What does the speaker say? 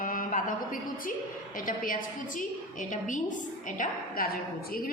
বাঁধাকপি কুচি, এটা পেঁয়াজ কুচি, এটা বিনস, এটা গাজর কুচি। এগুলো।